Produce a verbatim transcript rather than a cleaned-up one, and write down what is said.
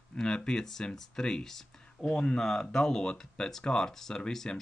piecsimt trīs. Un dalot pēc kārtas ar visiem.